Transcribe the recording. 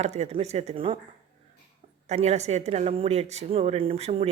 காரத்துக்கு ஏற்ற மாதிரி சேர்த்துக்கணும். தண்ணியெல்லாம் சேர்த்து நல்லா மூடி வச்சுக்கணும். ஒரு 2 நிமிஷம் மூடி.